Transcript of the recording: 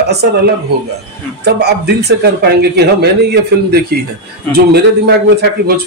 असर अलग होगा। तब आप दिल से कर पाएंगे कि हाँ, मैंने ये फिल्म देखी है। जो मेरे दिमाग में था कि।